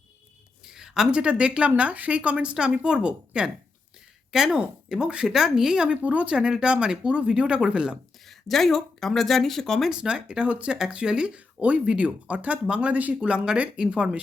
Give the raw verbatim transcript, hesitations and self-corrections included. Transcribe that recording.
আমি যেটা দেখলাম না সেই কমেন্টসটা আমি পড়বো কেন কেন? এবং সেটা নিয়েই আমি পুরো চ্যানেলটা মানে পুরো ভিডিওটা করে ফেললাম। যাই হোক, আমরা জানি সে কমেন্টস নয়, এটা হচ্ছে অ্যাকচুয়ালি ওই ভিডিও, অর্থাৎ বাংলাদেশি কুলাঙ্গারের ইনফরমেশন।